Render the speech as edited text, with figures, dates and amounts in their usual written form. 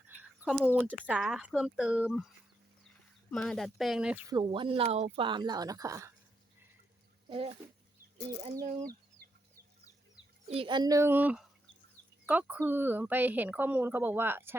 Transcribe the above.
ข้อมูลศึกษาเพิ่มเติม มาดัดแปลงในสวนเราฟาร์มเรานะคะ เอ๊ะ อีกอันนึง ก็คือไปเห็นข้อมูลเขาบอกว่าใช้